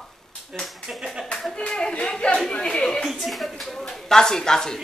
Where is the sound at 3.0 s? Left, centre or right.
Centre.